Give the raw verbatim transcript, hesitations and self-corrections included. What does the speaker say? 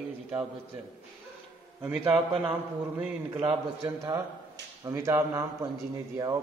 अजिताभ बच्चन। अमिताभ का नाम पूर्व में इनकलाब बच्चन था। अमिताभ नाम पंजी ने दिया। और।